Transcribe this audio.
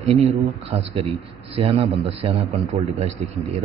यिनीहरू खास गरी सानाभन्दा साना कन्ट्रोल डिभाइसदेखि लिएर।